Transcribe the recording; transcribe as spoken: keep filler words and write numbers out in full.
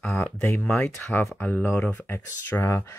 Uh, they might have a lot of extra.